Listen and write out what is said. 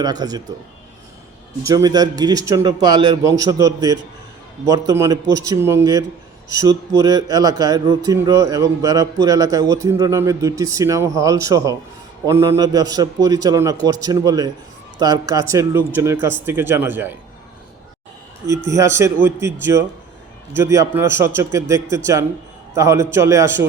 রাখা যেত। জমিদার গিরিশচন্দ্র পালের বংশধরদের বর্তমানে পশ্চিমবঙ্গের সুদপুরের এলাকায় রথীন্দ্র এবং ব্যারাকপুর এলাকায় অথীন্দ্র নামে দুইটি সিনেমা হল সহ অন্যান্য ব্যবসা পরিচালনা করছেন বলে তার কাছের লোকজনের কাছ থেকে জানা যায়। ইতিহাসের ঐতিহ্য যদি আপনারা স্বচক্ষে দেখতে চান, তাহলে চলে আসুন।